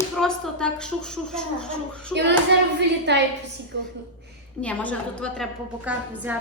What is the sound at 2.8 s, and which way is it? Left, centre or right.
A woman's voice, right.